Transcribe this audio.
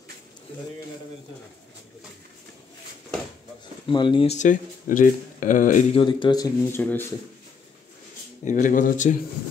মাল নিয়ে এসছে, রেট এদিকেও দেখতে পাচ্ছেন নিয়ে চলে এসছে। এবারে কথা হচ্ছে।